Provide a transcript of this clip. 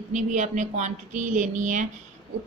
जितनी भी आपने क्वांटिटी लेनी है।